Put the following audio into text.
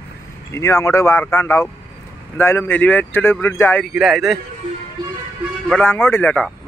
ഇനിയും അങ്ങോട്ട് വാർക്കാണ്ടാവും. എന്തായാലും എലിവേറ്റഡ് ബ്രിഡ്ജ് ആയിരിക്കില്ല ഇത്. ഇവിടെ അങ്ങോട്ടില്ല കേട്ടോ.